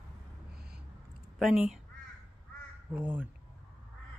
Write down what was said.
Bunny. Run.